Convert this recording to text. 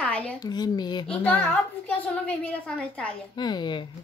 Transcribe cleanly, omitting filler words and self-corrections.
Itália. É mesmo, né? Então é óbvio que a zona vermelha tá na Itália. É.